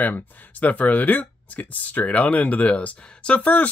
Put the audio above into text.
So without further ado, let's get straight on into this. So first